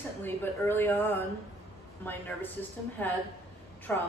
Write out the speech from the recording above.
Recently, but early on, my nervous system had trauma.